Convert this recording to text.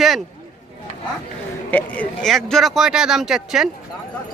এক জোড়া কয় টাকা দাম চাচ্ছেন?